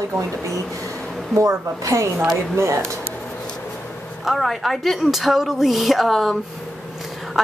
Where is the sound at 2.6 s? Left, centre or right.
Right.